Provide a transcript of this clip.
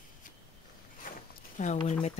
ها هو المتر.